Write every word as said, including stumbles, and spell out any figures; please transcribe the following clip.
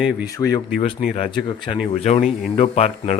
વિશ્વ યોગ દિવસની રાજ્યકક્ષાની ઉજવણી ઇન્ડો પાર્ક.